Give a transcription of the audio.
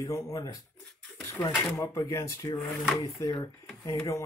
You don't want to scrunch them up against here underneath there, and you don't